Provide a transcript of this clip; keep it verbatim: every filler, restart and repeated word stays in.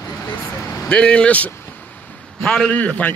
They didn't listen. Hallelujah. Thank